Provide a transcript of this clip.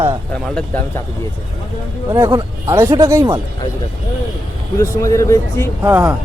তারা মালটার দাম চাপিয়ে দিয়েছে। মানে এখন 250 টাকাই মাল। 250 টাকা। পুজোর সময় যেটা বেচছি। হ্যাঁ হ্যাঁ।